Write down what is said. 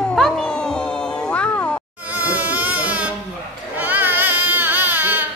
Puppy! Wow.